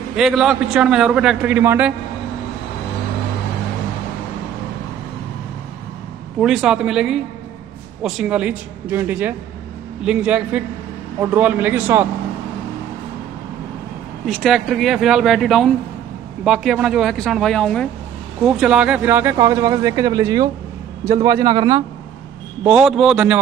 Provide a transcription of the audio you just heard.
1,95,000 रुपये ट्रैक्टर की डिमांड है। पूरी साथ मिलेगी और single hitch joint hitch है, link Jack fit और ड्रॉल मिलेगी साथ। इस ट्रैक्टर की है फिलहाल बैटरी डाउन, बाकी अपना जो है किसान भाई आओगे खूब चला के फिरा के कागज वागज देख के जब ले जाइयो, जल्दबाजी ना करना। बहुत बहुत धन्यवाद।